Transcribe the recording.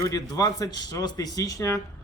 Сьогодні 26 січня.